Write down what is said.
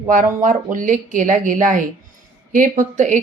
वारंवार उल्लेख केला गेला आहे. हे फक्त एक.